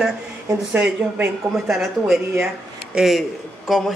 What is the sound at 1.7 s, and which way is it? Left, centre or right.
A woman's voice, centre.